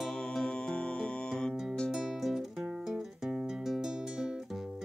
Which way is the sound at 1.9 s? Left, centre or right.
Centre.